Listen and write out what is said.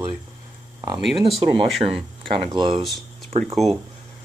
Even this little mushroom kind of glows. It's pretty cool.